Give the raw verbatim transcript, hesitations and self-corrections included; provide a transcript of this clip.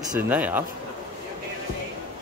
They have.